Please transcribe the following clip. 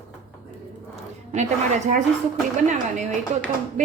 અને તમારે ઝાઝી સુખડી બનાવવાની હોય તો.